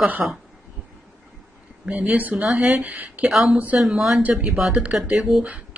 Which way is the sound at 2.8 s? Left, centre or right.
Right.